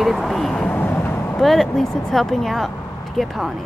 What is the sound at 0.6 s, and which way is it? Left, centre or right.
Vehicle, left.